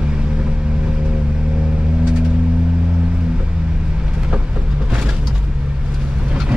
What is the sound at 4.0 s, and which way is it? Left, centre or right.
Vehicle, right.